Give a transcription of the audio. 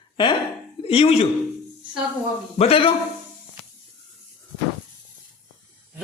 હે, એ હું છું? બતાવી દો.